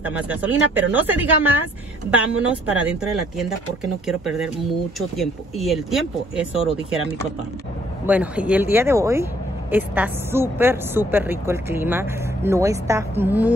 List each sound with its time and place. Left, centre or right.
0.0 s speech: centre
8.1 s speech: centre